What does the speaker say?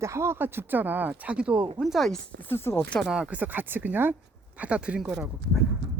하와가 죽잖아. 자기도 혼자 있을 수가 없잖아. 그래서 같이 그냥 받아들인 거라고.